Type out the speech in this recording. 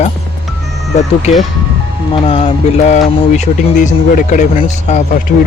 బతు కేఫ్. మన బిల్లా movie shooting తీసింది కూడా ఇక్కడే ఫ్రెండ్స్. ఆ ఫస్ట్ వీడియో.